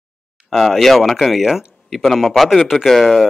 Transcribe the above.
ஐயா வணக்கங்க ஐயா. இப்போ நம்ம பார்த்துக்கிட்டு இருக்க